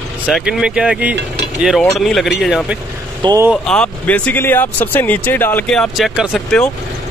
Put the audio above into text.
Second में क्या है कि ये रॉड नहीं लग रही है यहाँ पे, तो आप बेसिकली आप सबसे नीचे डाल के आप चेक कर सकते हो।